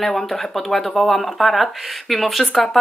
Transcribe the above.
Trochę podładowałam aparat. Mimo wszystko